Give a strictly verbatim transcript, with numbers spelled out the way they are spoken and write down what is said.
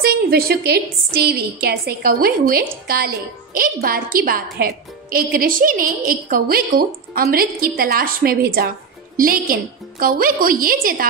Vishu kids T V. कैसे कौवे हुए काले। एक बार की बात है, एक ऋषि ने एक कौवे को अमृत की तलाश में भेजा, लेकिन कौवे को ये चेतावनी।